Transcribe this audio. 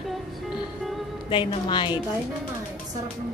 Dynamite. Dynamite. Sarap ng